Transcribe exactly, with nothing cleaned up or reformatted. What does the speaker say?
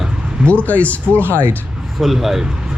Burka is full hide. Full hide.